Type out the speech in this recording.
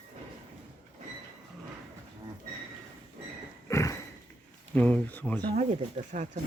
송아지. 송아지들도 4천.